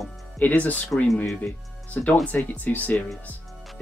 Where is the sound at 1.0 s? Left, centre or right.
Centre.